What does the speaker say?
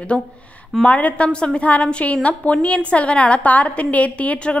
മണിരത്നം സംവിധാനം ചെയ്യുന്ന പൊന്നിയിൻ സെൽവനാണ് താരത്തിന്റെ തിയേറ്ററുകൾ.